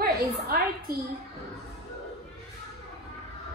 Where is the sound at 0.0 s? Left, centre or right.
Right.